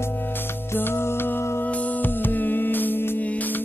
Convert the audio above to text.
Don't leave.